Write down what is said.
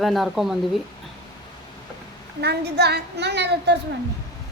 ಹರ್ಕೊಂಬಂದಿವಿ. ನಂದಿದ್ದು mummy, ಅದು ತೋರ್ಸು mummy.